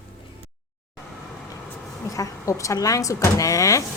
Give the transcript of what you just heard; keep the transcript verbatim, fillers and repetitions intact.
นี่ค่ะ อบชั้นล่างสุดก่อนนะ